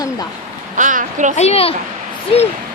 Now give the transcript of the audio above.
합니다. 아, 그렇습니다. 아니면.